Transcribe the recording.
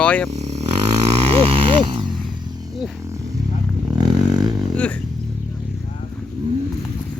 ร้อยครับ โอ้โห อู้ อื้อ